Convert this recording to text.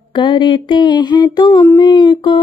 करते हैं तुमको।